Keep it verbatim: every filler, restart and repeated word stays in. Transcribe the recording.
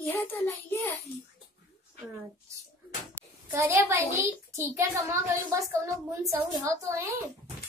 यह तो लइले है। अच्छा करे बहनी, ठीक है कमा गई, बस कौनो गुण सऊर हो तो है।